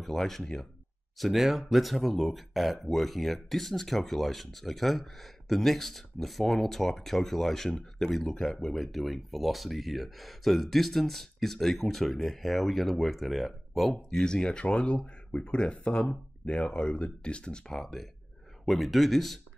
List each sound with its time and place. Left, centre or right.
0.0 s speech: centre
1.1 s speech: centre
14.1 s speech: centre